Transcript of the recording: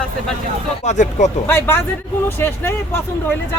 আছে, but budget কত? ভাই, বাজেটের কোনো শেষ নেই, পছন্দ হইলে।